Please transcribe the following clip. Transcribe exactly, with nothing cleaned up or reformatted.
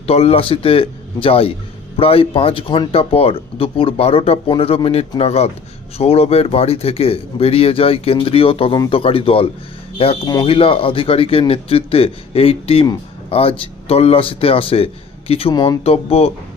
তল্লাশিতে যায়। প্রায় পাঁচ ঘন্টা পর দুপুর বারোটা পনেরো মিনিট নাগাদ সৌরভের বাড়ি থেকে বেরিয়ে যায় কেন্দ্রীয় তদন্তকারী দল। এক মহিলা আধিকারিকের নেতৃত্বে এই টিম আজ তল্লাশিতে আসে। কিছু মন্তব্য।